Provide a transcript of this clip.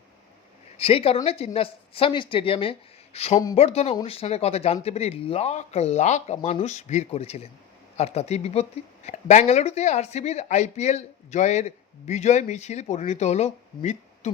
সেই কারণে চিন্নাস্বামী স্টেডিয়ামে সম্বর্ধনা অনুষ্ঠানের কথা জানতে পেরে লাখ লাখ মানুষ ভিড় করেছিলেন, আর তাতেই বিপত্তি। বেঙ্গালুরুতে আরসিবির আইপিএল জয়ের বিজয় মিছিল পরিণত হলো মৃত্যু।